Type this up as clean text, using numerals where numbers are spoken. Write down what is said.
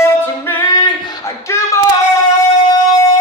To me. I give up.